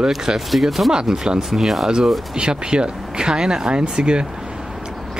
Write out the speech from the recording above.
Kräftige Tomatenpflanzen hier. Also ich habe hier keine einzige